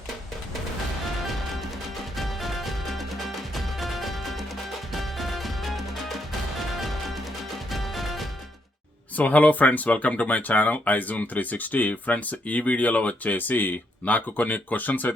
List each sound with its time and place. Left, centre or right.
2.1 s music: centre
9.1 s speech: left
13.3 s speech: left